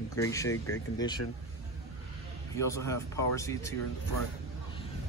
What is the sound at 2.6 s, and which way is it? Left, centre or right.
Speech, centre.